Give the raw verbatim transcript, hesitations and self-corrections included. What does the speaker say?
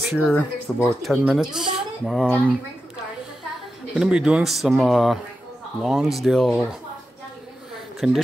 Here for about ten minutes. Um, I'm gonna be doing some uh, Lonsdale conditioning.